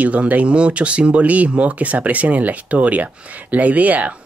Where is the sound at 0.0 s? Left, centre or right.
Right.